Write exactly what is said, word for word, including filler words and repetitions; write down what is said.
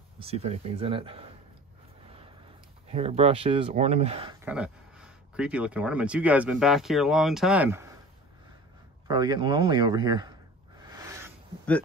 Let's see if anything's in it. Hairbrushes, ornament, kind of creepy looking ornaments. You guys have been back here a long time. Probably getting lonely over here. The,